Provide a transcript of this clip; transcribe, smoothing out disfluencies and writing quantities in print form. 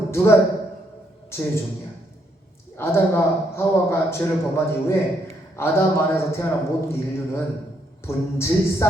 누가 죄의 종이야? 아담과 하와가 죄를 범한 이후에 아담 안에서 태어난 모든 인류는 본질상.